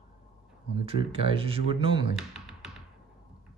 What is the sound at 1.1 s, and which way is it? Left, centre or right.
Speech, centre.